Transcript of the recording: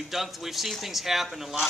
We've seen things happen in a lot.